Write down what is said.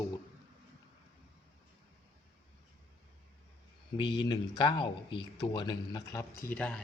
ตร มี19อีกตัวหนึ่งนะครับที่ได้